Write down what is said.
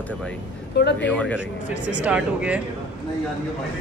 है भाई, थोड़ा और करेंगे। फिर से स्टार्ट हो गया है।